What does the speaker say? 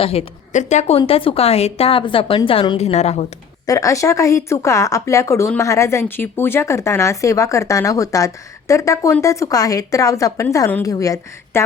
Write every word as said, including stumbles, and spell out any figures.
आहेत. तर त्या कोणत्या चुका आहेत त्या आज आपण जाणून घेणार आहोत. तर अशा काही चुका आपल्याकडून महाराजांची पूजा करताना, सेवा करताना होतात. तर त्या कोणत्या चुका आहेत तर आज आपण जाणून घेऊयात. त्या.